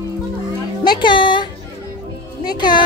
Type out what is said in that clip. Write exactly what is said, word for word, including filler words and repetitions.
Mecca! Mecca!